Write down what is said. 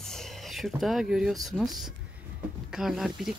Şurada görüyorsunuz. Karlar.